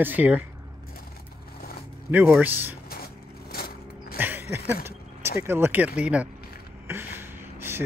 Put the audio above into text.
Is here. New horse. Take a look at Lena. She's